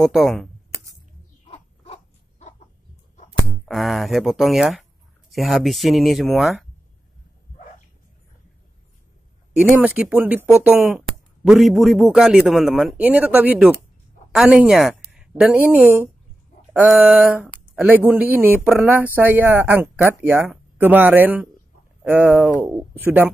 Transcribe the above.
Potong. Nah, saya potong ya. Saya habisin ini semua. Ini meskipun dipotong beribu-ribu kali teman-teman, ini tetap hidup. Anehnya. Dan ini legundi ini pernah saya angkat ya kemarin, sudah.